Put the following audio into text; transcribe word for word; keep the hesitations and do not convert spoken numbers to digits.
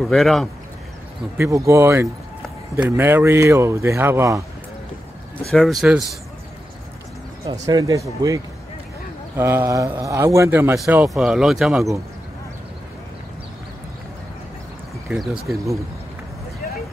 Vera. People go and they marry or they have uh, services uh, seven days a week. Uh, I went there myself a long time ago. Okay, let's get moving.